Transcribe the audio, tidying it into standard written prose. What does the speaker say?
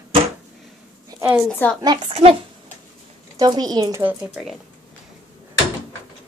And so, Max, come on. Don't be eating toilet paper again.